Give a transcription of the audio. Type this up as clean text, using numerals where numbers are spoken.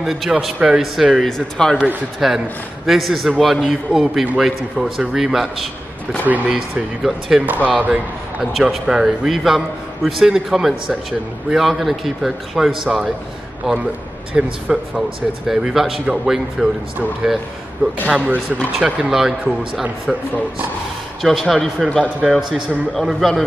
The Josh Berry series, a tiebreak to 10. This is the one you've all been waiting for. It's a rematch between these two. You've got Tim Farthing and Josh Berry. We've seen the comments section. We are going to keep a close eye on Tim's foot faults here today. We've actually got Wingfield installed here. We've got cameras, so we check in line calls and foot faults. Josh, how do you feel about today? Obviously, on a run of